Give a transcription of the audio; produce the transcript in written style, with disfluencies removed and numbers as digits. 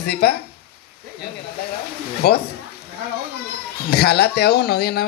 Participa? ¿Vos? Jalate a uno de una vez.